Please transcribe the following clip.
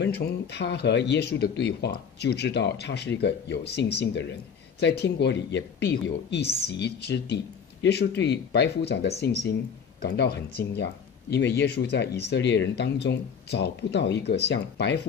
们从他和耶稣的对话就知道，他是一个有信心的人，在天国里也必有一席之地。耶稣对百夫长的信心感到很惊讶，因为耶稣在以色列人当中找不到一个像百夫。